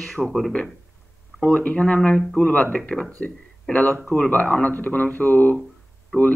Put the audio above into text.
Show করবে। ও এখানে আমরা টুলবার দেখতে পাচ্ছি, এটা হলো টুলবার। আমরা যদি কোনো কিছু টুল